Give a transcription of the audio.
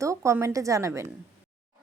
কমেন্টে জানাবেন।